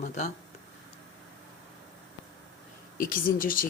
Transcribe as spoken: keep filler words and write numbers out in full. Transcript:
İki zincir